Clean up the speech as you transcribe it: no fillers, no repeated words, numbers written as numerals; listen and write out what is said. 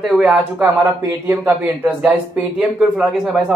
हुए आ चुका है हमारा पेटीएम का भी इंटरेस्ट। गाइस पेटीएम के फिलहाल इसमें भाई साहब।